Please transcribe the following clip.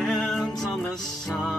Hands on the sun.